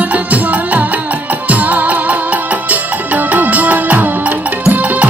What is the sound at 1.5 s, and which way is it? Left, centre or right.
Music, right.